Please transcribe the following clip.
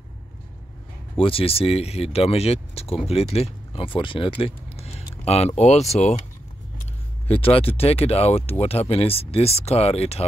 Which you see, he damaged it completely, unfortunately. And also he tried to take it out. What happened is this car, it